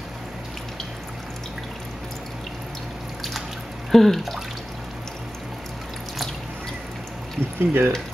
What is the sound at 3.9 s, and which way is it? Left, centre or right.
Speech, centre.